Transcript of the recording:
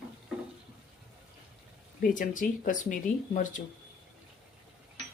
2 ચમચી કશ્મીરી મરચું.